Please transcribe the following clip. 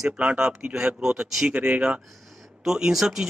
Plant आपकी जो है ग्रोथ अच्छी करेगा। तो इन सब चीज़ों।